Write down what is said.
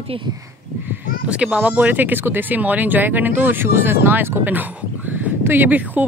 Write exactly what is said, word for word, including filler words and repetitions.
तो उसके बाबा बोल रहे थे कि इसको देसी माहौल एंजॉय करने दो और शूज़ ना इसको पहनाओ, तो ये भी खूब।